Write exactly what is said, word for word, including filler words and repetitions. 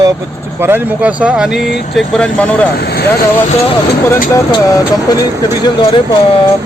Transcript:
बराज मोकासा आणि चेक बराज मानोरा या गावाचं अजूनपर्यंत क- कंपनी के पी सी एलद्वारे.